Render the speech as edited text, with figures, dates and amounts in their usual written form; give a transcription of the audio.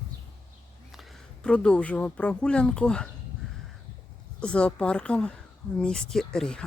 Продовжуємо прогулянку зоопарком в місті Рига.